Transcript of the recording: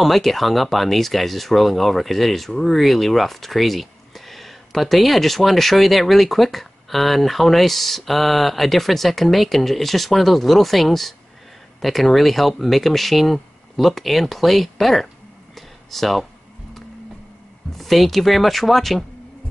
Might get hung up on these guys just rolling over because it is really rough. It's crazy. But yeah, just wanted to show you that really quick on how nice a difference that can make. And it's just one of those little things that can really help make a machine look and play better. So, thank you very much for watching.